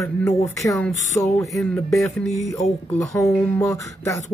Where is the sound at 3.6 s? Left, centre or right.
Centre.